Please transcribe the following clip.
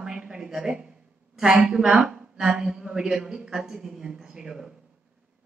ಕಮೆಂಟ್ಗಳಿದ್ದಾವೆ, thank you ma'am, ನಾನು ನಿಮ್ಮ video ನೋಡಿ ಕಲ್ತಿದ್ದೀನಿ ಅಂತ ಹೇಳೋರು.